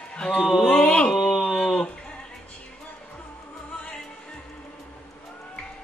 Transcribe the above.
Oh.